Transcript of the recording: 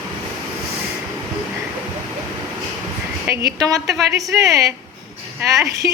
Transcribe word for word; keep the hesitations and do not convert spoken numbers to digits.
এই গিট্টো মারতে পারিস রে? আর।